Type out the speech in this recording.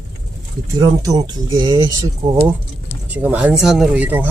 그 드럼통 2개 싣고 지금 안산으로 이동하고.